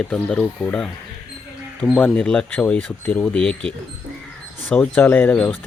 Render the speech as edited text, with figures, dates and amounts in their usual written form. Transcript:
ತಂದರೂ ಕೂಡ ತುಂಬ ನಿರ್ಲಕ್ಷ್ಯ ವಹಿಸುತ್ತಿರುವುದು ಏಕೆ? ಶೌಚಾಲಯದ ವ್ಯವಸ್ಥೆ.